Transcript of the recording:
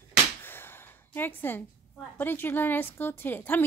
Erickson, what did you learn at school today? Tommy.